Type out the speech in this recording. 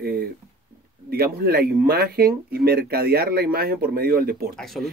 digamos, la imagen y mercadear la imagen por medio del deporte.